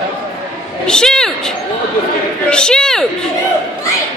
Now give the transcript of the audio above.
Shoot! Shoot!